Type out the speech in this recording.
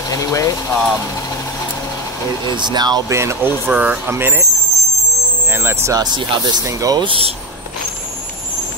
Anyway, it has now been over a minute, and let's see how this thing goes.